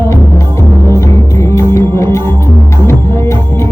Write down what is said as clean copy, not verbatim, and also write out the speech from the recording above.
विटेवर.